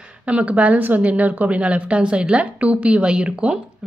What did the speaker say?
நமக்கு பேலன்ஸ் வந்து என்ன இருக்கும் அப்படின்னா லெஃப்ட் ஹேண்ட் சைடில் 2py இருக்கும்.